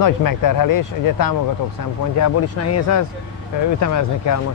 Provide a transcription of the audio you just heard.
Nagy megterhelés, ugye támogatók szempontjából is nehéz ez, ütemezni kell most.